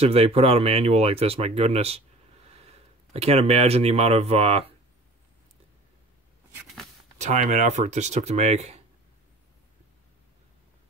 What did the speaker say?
If they put out a manual like this, my goodness. I can't imagine the amount of time and effort this took to make.